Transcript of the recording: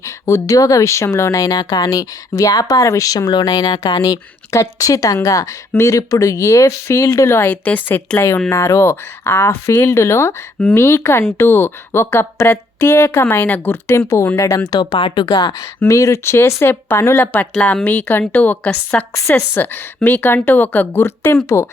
ఉద్యోగ విషయంలోనైనా కానీ, వ్యాపార విషయంలోనైనా కానీ, ఖచ్చితంగా మీరు ఇప్పుడు ఏ ఫీల్డ్లో అయితే సెటిల్ అయి ఉన్నారో ఆ ఫీల్డ్లో మీకంటూ ఒక ప్రత్యేకమైన గుర్తింపు ఉండడంతో పాటుగా మీరు చేసే పనుల పట్ల మీకంటూ ఒక సక్సెస్, మీకంటూ ఒక గుర్తింపు.